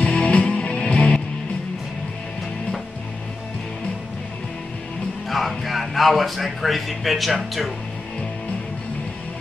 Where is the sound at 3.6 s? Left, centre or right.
Centre.